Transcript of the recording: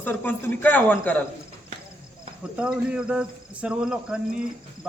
सरपंच, तुम्ही काय आव्हान कराल? होतावली एवढं सर्व लोकांनी.